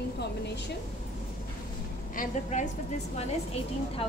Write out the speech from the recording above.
Combination, and the price for this one is 18,000.